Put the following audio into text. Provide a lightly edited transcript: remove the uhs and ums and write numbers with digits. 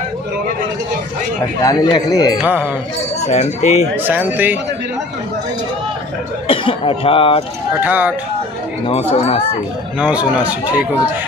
48 लिख लिए। हाँ। 37। 37। 68। 68। 979। 979, ठीक हो गया।